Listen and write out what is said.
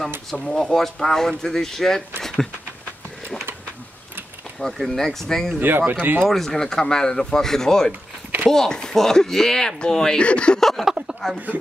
Some more horsepower into this shit. Fucking next thing is the fucking motor's going to come out of the fucking hood. Poof! Yeah, boy.